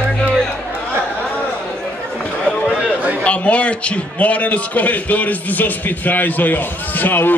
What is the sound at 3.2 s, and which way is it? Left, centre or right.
A man's voice, left.